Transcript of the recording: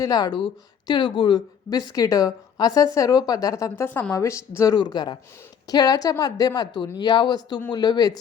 लाडू, तिळगुळ, बिस्किटं असा सर्व पदार्थांचा समावेश जरूर करा. खेळाच्या माध्यमातून या वस्तू मुलं वेचू.